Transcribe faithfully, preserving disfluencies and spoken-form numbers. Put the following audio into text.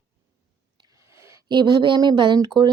এভাবে আমি ব্লেন্ড করে।